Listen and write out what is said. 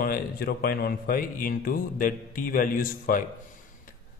0.15 into the t value is 5.